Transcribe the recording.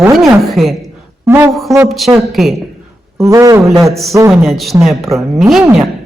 Соняхи, мов хлопчаки, ловлять сонячне проміння.